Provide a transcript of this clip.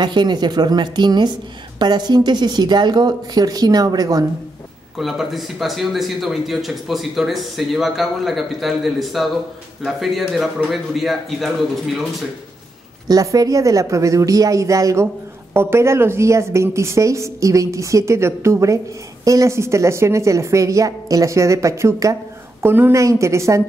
Imágenes de Flor Martínez, para Síntesis Hidalgo, Georgina Obregón. Con la participación de 128 expositores, se lleva a cabo en la capital del estado la Feria de la Proveeduría Hidalgo 2011. La Feria de la Proveeduría Hidalgo opera los días 26 y 27 de octubre en las instalaciones de la feria en la ciudad de Pachuca, con una interesante